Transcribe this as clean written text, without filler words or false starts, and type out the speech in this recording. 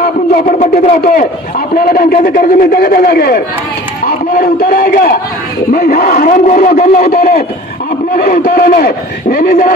आपण झोपडपट्टीत राहतोय, आपल्याला बँकेचं कर्ज मिळतं का त्या जागेवर? आपल्याकडे उतार आहे का? मग ह्या हरामखोर लोकांना उतार आहेत, आपल्याकडे उतारा नाही. यांनी जरा.